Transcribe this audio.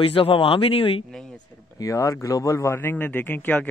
इस दफ़ा वहाँ भी नहीं हुई? नहीं है सर। यार, ग्लोबल वार्मिंग ने देखें क्या।